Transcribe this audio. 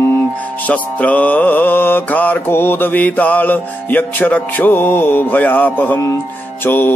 शस्त्र खार्कोद वेताळ यक्ष रक्षो भयापहम।